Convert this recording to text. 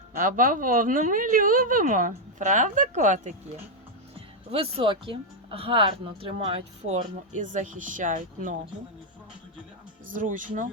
А бавовну ми любимо, правда, котики? Високі, гарно тримають форму і захищають ногу. Зручно.